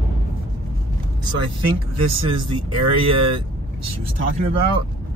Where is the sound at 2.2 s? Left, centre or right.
Centre.